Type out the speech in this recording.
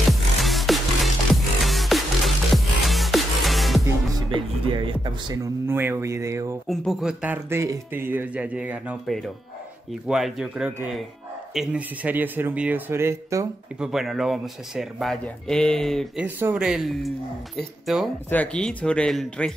Yo soy Bel, hoy estamos en un nuevo video. Un poco tarde, este video ya llega, ¿no? Pero igual yo creo que es necesario hacer un video sobre esto. Y pues bueno, lo vamos a hacer, vaya. Es sobre esto de aquí, sobre el